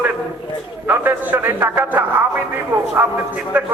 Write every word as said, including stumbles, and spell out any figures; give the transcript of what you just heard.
No tension, এই টাকাটা আমি দিব, আপনি চিন্তা।